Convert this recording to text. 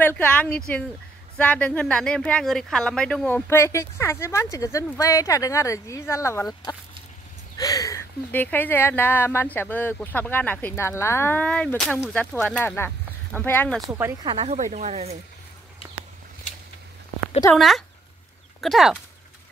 मबाइलखौ आंनिथिं जादों होननानै ओमफ्राय आं ओरै खालामबाय दङ। ओमफ्राय सासे मानसिखौसो नुबाय थादों आरो जि जानला मानला देखायजाया ना, मानसियाबो गस्लाबो गानाखै नालाय मोखां नुजाथ'वानो आरोना। ओमफ्राय आंनो सफारि खाना होबाय दं आरो नै। गोथाव ना? गोथाव।